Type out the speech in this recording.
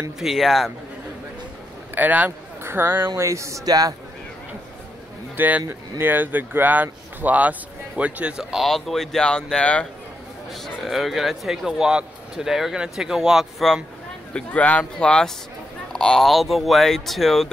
p.m. And I'm currently standing near the Grand Place, which is all the way down there. So we're gonna take a walk today. We're gonna take a walk from the Grand Place all the way to the